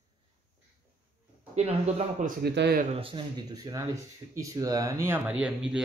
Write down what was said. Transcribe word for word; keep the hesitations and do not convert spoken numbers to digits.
Bien, nos encontramos con la secretaria de Relaciones Institucionales y Ciudadanía, María Emilia.